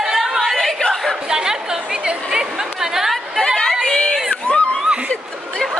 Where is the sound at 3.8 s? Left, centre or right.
Centre.